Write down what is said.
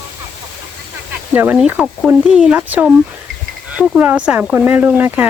เดี๋ยววันนี้ขอบคุณที่รับชม พวกเราสามคนแม่ลูกนะคะ